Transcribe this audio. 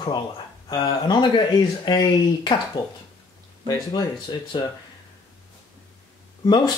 Crawler. An onager is a catapult, basically. It's a most